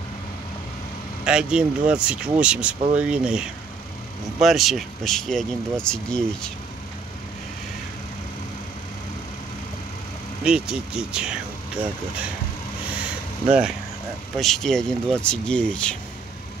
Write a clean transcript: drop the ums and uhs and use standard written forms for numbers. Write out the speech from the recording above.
1,28 с половиной в Барсе, почти 1,29. Видите, вот так вот. Да, почти 1,29.